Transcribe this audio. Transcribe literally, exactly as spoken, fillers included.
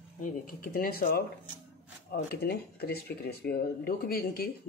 ये देखिए कितने सॉफ्ट और कितने क्रिस्पी क्रिस्पी, और लुक भी इनकी।